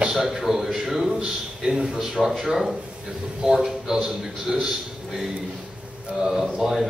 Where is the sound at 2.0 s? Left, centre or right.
Centre.